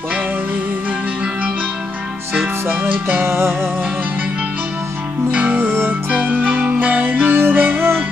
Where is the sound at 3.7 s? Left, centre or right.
Right.